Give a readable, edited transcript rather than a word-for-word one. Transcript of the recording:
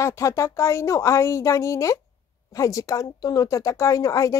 戦いの間にね、はい、時間との戦いの間。